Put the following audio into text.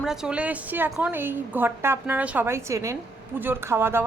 আমরা চলে এসেছি এখন। এই ঘরটা আপনারা সবাই চেনেন, পুজোর খাওয়া দাওয়া।